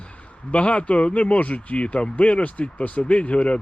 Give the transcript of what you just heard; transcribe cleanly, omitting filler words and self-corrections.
Багато не можуть її там виростити, посадити, говорять.